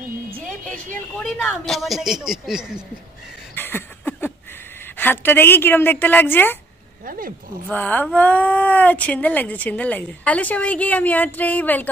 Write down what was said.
যে ফেসিয়াল করি না আমি, আবার নাকি লোকটা করি। হাতটা দেখি কিরম দেখতে লাগছে। বাবা, সুন্দর লাগছে, সুন্দর লাগছে। হ্যালো সবাইকে, আমি আত্রেয়ী, welcome.